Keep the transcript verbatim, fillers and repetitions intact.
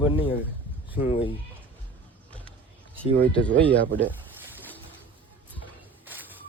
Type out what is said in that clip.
ખબર નહીં હવે શું હોય, સી હોય તો જોઈએ આપણે.